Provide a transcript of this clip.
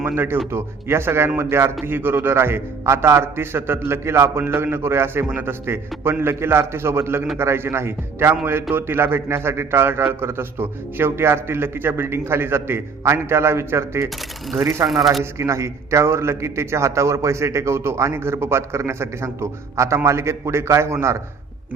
संबंध ठेवतो. या सगळ्यांमध्ये आरती ही गरोदर आहे. आता आरती सतत लकीला आपण लग्न करूया असे म्हणत असते, पण लकीला आरतीसोबत लग्न करायचे नाही. त्यामुळे तो तिला भेटण्यासाठी टाळाटाळ करत असतो. शेवटी आरती लकीच्या बिल्डिंग खाली जाते आणि त्याला विचारते, घरी सांगणार आहेस की नाही? त्यावर लकी त्याच्या हातावर पैसे टेकवतो आणि गर्भपात करण्यासाठी सांगतो. आता मालिकेत पुढे काय होणार?